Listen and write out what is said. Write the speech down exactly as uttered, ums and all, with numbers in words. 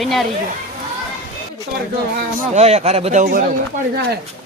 બન્યા રહીજો. બધા ઉભા.